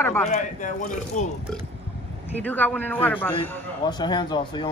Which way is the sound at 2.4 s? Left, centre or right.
Centre.